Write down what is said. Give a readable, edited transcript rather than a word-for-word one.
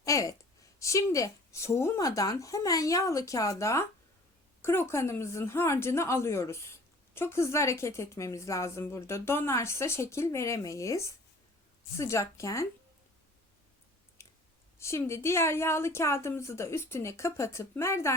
Evet. Şimdi soğumadan hemen yağlı kağıda krokanımızın harcını alıyoruz. Çok hızlı hareket etmemiz lazım burada. Donarsa şekil veremeyiz. Sıcakken. Şimdi diğer yağlı kağıdımızı da üstüne kapatıp merdane